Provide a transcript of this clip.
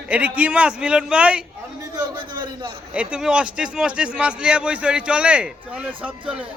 এটি কি মাছ মিলন ভাই? আমি নিজেও কইতে পারি না। এই তুমি অস্টিস মস্টিস মাছ লিয়া বইছো, এটি চলে? চলে, সব চলে।